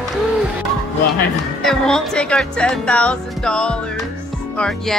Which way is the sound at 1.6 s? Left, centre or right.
Centre.